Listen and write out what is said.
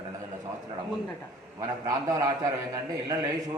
200 సంవత్సరాల ముందు. ముందట. మన ప్రాంతంలో ఆచారం ఏంటంటే ఇళ్ళలో.